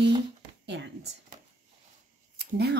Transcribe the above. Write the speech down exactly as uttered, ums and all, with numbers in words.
The end. Now,